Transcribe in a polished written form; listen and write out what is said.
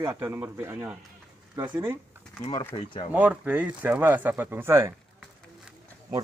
Ada nomor WA-nya. Sebelah sini Ini Morbei Jawa. Morbei Jawa, sahabat bonsai.